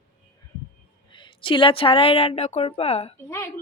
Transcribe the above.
ছিলা ছাড়াই রান্না করবা? হ্যাঁ।